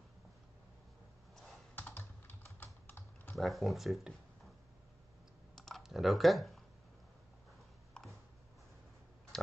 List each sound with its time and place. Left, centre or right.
1.8 s computer keyboard: left
2.6 s typing: left
3.3 s speech: centre
5.8 s speech: centre
8.0 s a sound: centre
9.3 s a sound: centre